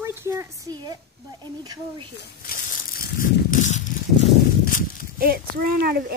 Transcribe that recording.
I can't see it, but Emmy, come over here. It's ran out of